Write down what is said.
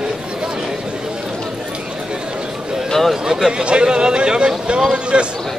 Hadi Kamil. Devam edeceğiz.